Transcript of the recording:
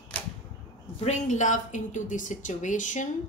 Bring love into the situation.